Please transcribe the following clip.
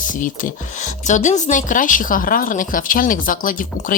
Освіти. Це один з найкращих аграрних навчальних закладів України.